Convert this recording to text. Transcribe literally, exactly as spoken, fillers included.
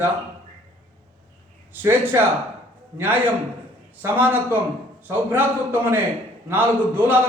స్వేచ్ఛ, న్యాయం, సమానత్వం, సౌభ్రాతృత్వం అనే నాలుగు దూలాల.